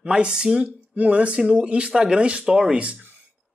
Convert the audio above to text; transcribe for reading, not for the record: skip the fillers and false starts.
Mas sim um lance no Instagram Stories.